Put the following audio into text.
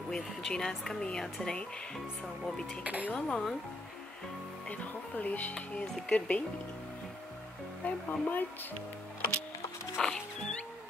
With Gina Escamilla today, so we'll be taking you along, and hopefully she is a good baby. Bye, Mama.